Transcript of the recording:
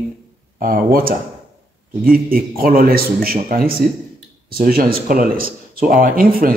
water to give a colorless solution. Can you see? The solution is colorless. So our inference